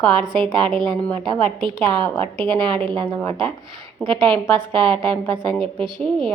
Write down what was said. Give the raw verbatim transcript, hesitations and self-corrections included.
Cards అయితే ఆడిల్లు అనమాట. వట్టికి వట్టిగానే ఆడిల్లు అనమాట. ఇంకా time pass time pass అని చెప్పేసి.